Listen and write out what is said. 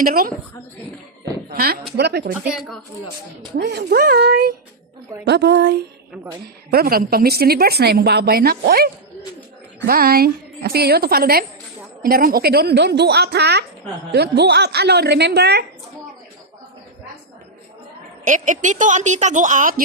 In the room? Ha? Wala pa yung kuryente. Bye. Bye. Bye-bye. I'm going. Wala pang Miss Universe na imong babay na. Oy. Bye. Sige, you want to follow them? In the room? Okay, don't go out, ha? Don't go out alone, remember? If Tito and Tita go out, you